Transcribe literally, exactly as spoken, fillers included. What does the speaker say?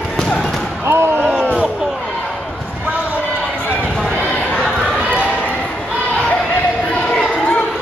Oh! Well over twenty seconds.